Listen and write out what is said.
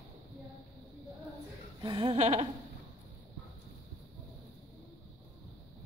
Yeah, I can see that.